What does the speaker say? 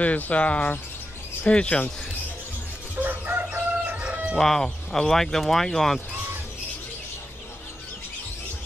Is pigeons. Wow, I like the white one.